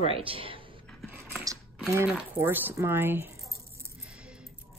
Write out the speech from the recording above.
Right. And of course, my